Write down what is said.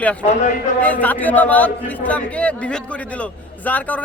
আসলো। এই জাতীয়তাবাদ ইসলামকে বিভেদ করে দিল, যার কারণে।